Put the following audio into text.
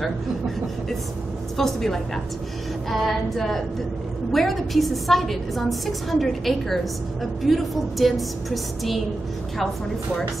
It's supposed to be like that. And where the piece is sited is on 600 acres of beautiful, dense, pristine California forest.